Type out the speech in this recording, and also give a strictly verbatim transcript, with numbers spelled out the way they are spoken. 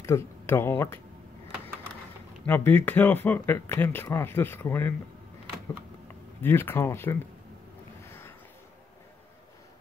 The dog. Now be careful, it can scratch the screen. Use caution.